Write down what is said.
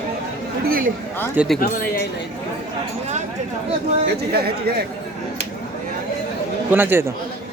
कुठे गेले? ते तिकडे. कोणाचे आहेत?